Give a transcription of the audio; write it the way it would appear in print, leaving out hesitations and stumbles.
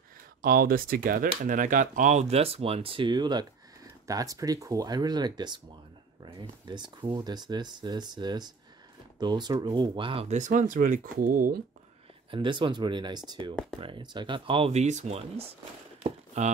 All this together. And then I got all this one too. Look, that's pretty cool. I really like this one, right? This cool, this. Those are, oh wow, this one's really cool. And this one's really nice too, right? So I got all these ones.